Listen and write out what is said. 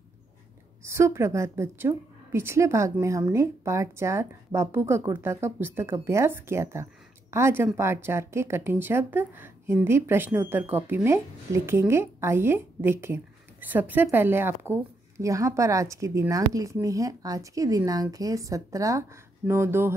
सुप्रभात बच्चों, पिछले भाग में हमने पाठ 4 बापू का कुर्ता का पुस्तक अभ्यास किया था। आज हम पाठ 4 के कठिन शब्द हिंदी प्रश्न उत्तर कॉपी में लिखेंगे। आइए देखें। सबसे पहले आपको यहाँ पर आज की दिनांक लिखनी है। आज की दिनांक है 17/9/2000।